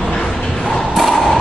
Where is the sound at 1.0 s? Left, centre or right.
Centre.